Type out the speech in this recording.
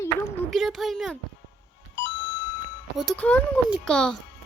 이런 무기를 팔면 어떡하라는 겁니까?